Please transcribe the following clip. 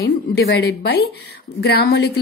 Divided by gram molecular.